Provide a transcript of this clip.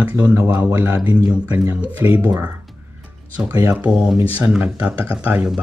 Pangatlo, nawawala din yung kanyang flavor. So kaya po minsan nagtataka tayo.